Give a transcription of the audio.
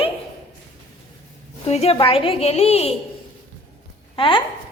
তুই যে বাইরে গেলি, হ্যাঁ?